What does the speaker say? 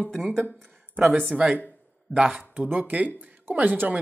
30 para ver se vai dar tudo ok. Como a gente aumentou